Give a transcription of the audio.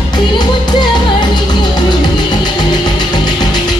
തിരുമുറ്റമണിഞ്ഞൊരുങ്ങി.